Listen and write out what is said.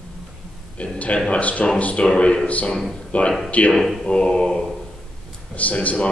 Intent, like strong story of some like guilt or a sense of.